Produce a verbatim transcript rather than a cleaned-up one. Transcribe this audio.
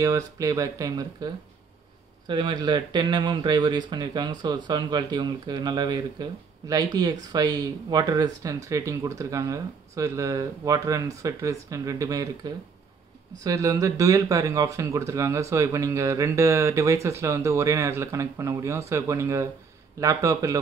Hours playback time இருக்குது. So அதே மாதிரி இதில் ten MM driver use பண்ணியிருக்காங்க. So sound quality உங்களுக்கு நல்லாவே இருக்குது. இதில் I P X five water resistance rating கொடுத்துருக்காங்க. ஸோ இதில் water and sweat resistant ரெண்டுமே இருக்குது. ஸோ இதில் வந்து dual bearing option கொடுத்துருக்காங்க. ஸோ இப்போ நீங்கள் ரெண்டு டிவைசஸில் வந்து ஒரே நேரத்தில் கனெக்ட் பண்ண முடியும். ஸோ இப்போ நீங்கள் லேப்டாப் இல்லை.